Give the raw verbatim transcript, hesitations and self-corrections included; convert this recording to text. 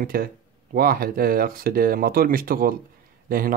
واحد، أقصد ما طول مشتغل، لأن هنا.